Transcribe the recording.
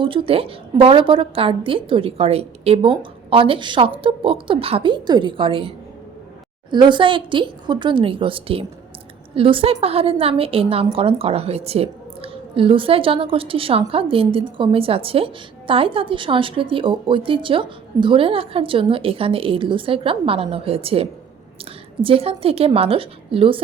উঁচুতে বড় বড় কাঠ দিয়ে তৈরি করে এবং অনেক শক্তপোক্তভাবেই তৈরি করে। লুসাই একটি ক্ষুদ্র নৃগোষ্ঠী। লুসাই পাহাড়ের নামে এই নামকরণ করা হয়েছে। লুসাই জনগোষ্ঠীর সংখ্যা দিন দিন কমে যাচ্ছে, তাই তাদের সংস্কৃতি ও ঐতিহ্য ধরে রাখার জন্য এখানে এই লুসাই গ্রাম বানানো হয়েছে, যেখান থেকে মানুষ লুসাই।